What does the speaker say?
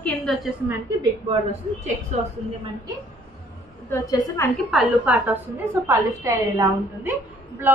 కింద వచ్చేసి మనకి బిగ్ బార్డర్ వస్తుంది, చెక్స్ వస్తుంది మనకి. ఇది వచ్చేసి మనకి పళ్ళు పాట వస్తుంది. సో పళ్ళు స్టైల్ ఇలా ఉంటుంది. బ్లౌజ్.